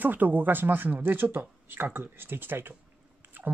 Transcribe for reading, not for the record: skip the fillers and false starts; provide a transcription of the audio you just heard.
ソフトを動かしますので、ちょっと比較していきたいと。